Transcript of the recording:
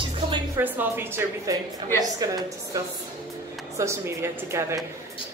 She's coming for a small feature, we think, and we're just going to discuss social media together.